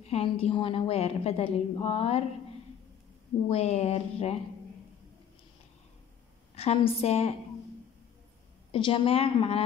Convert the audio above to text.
عندي هون were بدل ال are were. 5 جمع معناته.